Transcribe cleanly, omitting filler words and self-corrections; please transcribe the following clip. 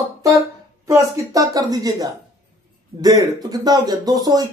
Plus कितना कर दीजिएगा 1.5, तो कितना हो गया? 200।